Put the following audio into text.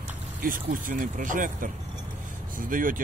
Искусственный прожектор. Создаете.